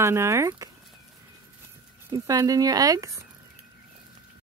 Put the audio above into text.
Monarch, you finding your eggs?